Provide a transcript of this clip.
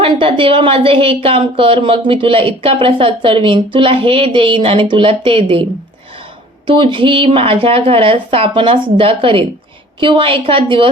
म्हणतात, देवा माझं हे काम कर, मग मी तुला इतका प्रसाद चढवीन, तुला हे देईन आणि तुला ते देईन, तुझी माझ्या घरात स्थापना सुद्धा करेन किंवा एखाद दिवस.